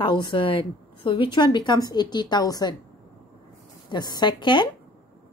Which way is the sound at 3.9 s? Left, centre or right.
Centre.